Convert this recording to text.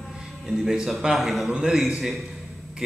En diversas páginas donde dice que